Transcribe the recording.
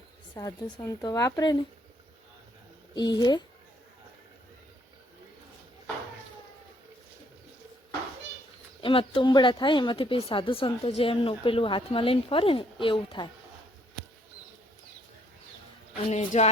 સાધુ સંતો વાપરે ને ઈ હે. એમાં તુંબડા થાય, એમાંથી પછી સાધુ સંતો જે એમનું પેલું હાથમાં લઈને ફરે ને એવું થાય. અને જો.